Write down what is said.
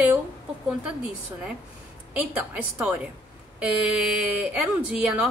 Por conta disso, né? Então, a história. Era um dia